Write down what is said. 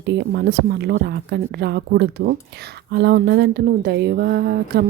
మనసు మనలో రాకూడదు. అలా ఉన్నదంటే నువ్వు దైవ క్రమం.